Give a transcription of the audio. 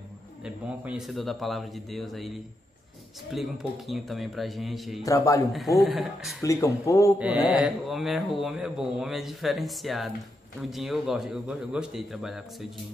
É bom conhecedor da palavra de Deus, aí ele explica um pouquinho também pra gente aí. Trabalha um pouco, explica um pouco, né? O homem é bom, o homem é diferenciado. O Dinho, eu gostei de trabalhar com o seu Dinho.